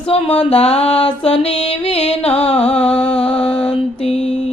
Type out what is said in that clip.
સોમદાસની વિનંતી.